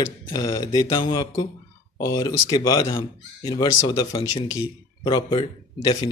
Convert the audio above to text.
देता हूँ आपको और उसके बाद हम inverse of the function की प्रॉपर डेफिनेशन।